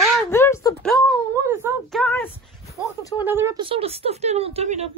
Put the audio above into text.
Alright, there's the bell. What is up, guys? Welcome to another episode of Stuffed Animal WWE.